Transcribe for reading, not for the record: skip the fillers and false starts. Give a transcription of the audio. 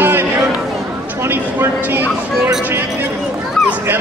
Your 2014 floor champion is